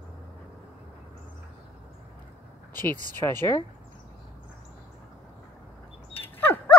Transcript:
Chief's Treasure.